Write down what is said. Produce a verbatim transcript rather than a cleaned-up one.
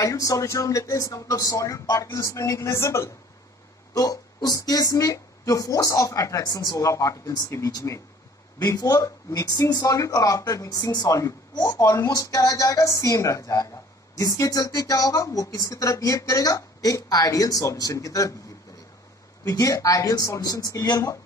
Dilute solution हम लेते हैं, इसका मतलब सॉल्यूट पार्टिकल उसमें निग्लिजिबल है, तो उस केस में जो force of attraction होगा पार्टिकल्स के बीच में before mixing solute और after mixing solute, वो ऑलमोस्ट क्या रह जाएगा, सेम रह जाएगा, जिसके चलते क्या होगा, वो किसकी तरफ बिहेव करेगा, एक आइडियल सॉल्यूशन की तरफ बिहेव करेगा। तो ये ideal solution clear हुआ।